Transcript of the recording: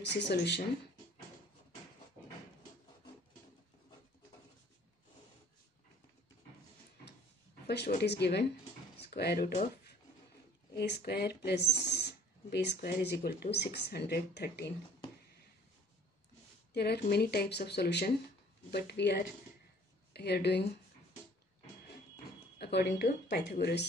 See solution. First, what is given? Square root of a square plus b square is equal to 613. There are many types of solution, but we are here doing according to Pythagoras.